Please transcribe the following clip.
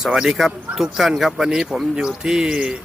สวัสดีครับทุกท่านครับวันนี้ผมอยู่ที่